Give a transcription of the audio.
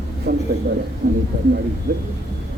Von Speckberger. Anita Kali.